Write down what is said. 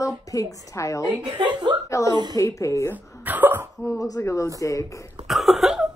Little pig's tail. A little pee-pee. Looks like a little dick.